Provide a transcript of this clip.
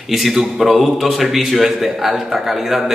Y si tu producto o servicio es de alta calidad,